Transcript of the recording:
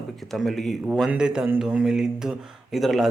ಬೇಕಿತ್ತು. ಆಮೇಲೆ ಈ ಒಂದೇ ತಂದು ಆಮೇಲೆ ಇದ್ದು ಇದ್ರಲ್ಲಿ.